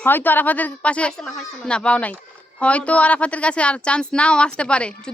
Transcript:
হয়তো আরাফাতের পাশে না পাও নাই, হয়তো আরাফাতের কাছে আর চান্স নাও আসতে পারে।